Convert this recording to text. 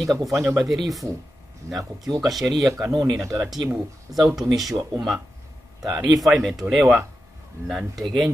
Kufanya ubadhirifu na kukiuka sheria, kanuni na taratibu za utumishi wa umma. Taarifa imetolewa na Ntege.